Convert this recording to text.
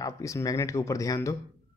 आप इस मैग्नेट के ऊपर ध्यान दो।